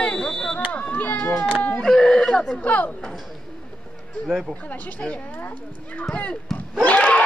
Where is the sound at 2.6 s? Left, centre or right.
Left.